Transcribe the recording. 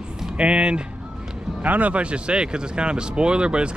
And I don't know if I should say it because it's kind of a spoiler, but it's